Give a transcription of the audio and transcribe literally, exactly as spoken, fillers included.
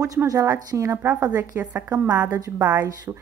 Última gelatina pra fazer aqui essa camada de baixo.